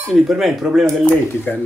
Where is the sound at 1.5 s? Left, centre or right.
Left.